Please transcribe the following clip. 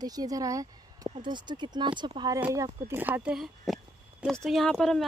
देखिए इधर आए और दोस्तों कितना अच्छा पहाड़ है, आइए आपको दिखाते हैं। दोस्तों यहाँ पर हम।